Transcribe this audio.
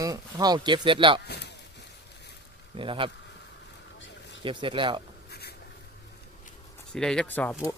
เฮาเก็บเสร็จแล้ว นี่แหละครับ เก็บเสร็จแล้ว สิได้จักสอบบุ